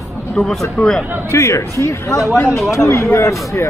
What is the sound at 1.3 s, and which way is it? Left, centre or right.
Speech, left.